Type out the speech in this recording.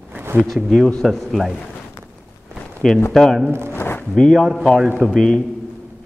which gives us life. In turn, we are called to be